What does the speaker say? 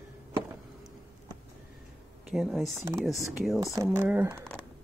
Can I see a scale somewhere?